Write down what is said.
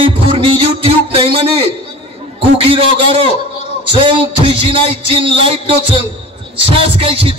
Manipur ni YouTube naimani Kuki rok aro chwng thwisinai chin life no chwng ses kaisi.